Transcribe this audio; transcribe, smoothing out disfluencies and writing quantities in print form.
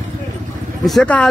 Misyé ka